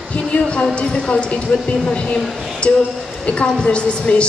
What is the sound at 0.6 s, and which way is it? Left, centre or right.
A woman's voice, left.